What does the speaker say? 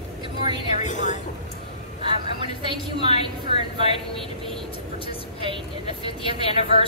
Good morning, everyone. I want to thank you, Mike, for inviting me to participate in the 50th anniversary.